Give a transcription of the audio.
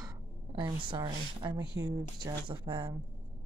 I'm sorry. I'm a huge Jazza fan.